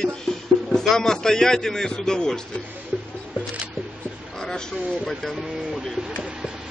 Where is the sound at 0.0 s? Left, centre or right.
Centre.